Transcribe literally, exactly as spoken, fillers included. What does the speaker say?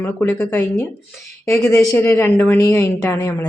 നമ്മൾ കുളിയൊക്കെ കഴിഞ്ഞ് ഏകദേശം ഒരു രണ്ട് മണി കഴിഞ്ഞിട്ടാണ് നമ്മൾ.